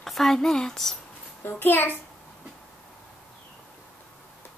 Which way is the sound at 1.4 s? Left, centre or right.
Left.